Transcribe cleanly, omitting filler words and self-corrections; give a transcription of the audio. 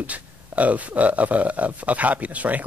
Of happiness, frankly.